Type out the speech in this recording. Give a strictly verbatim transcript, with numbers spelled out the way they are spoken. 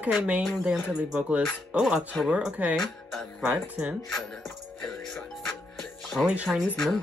Okay, main dancer, lead vocalist. Oh, October. Okay. five ten. Only Chinese member.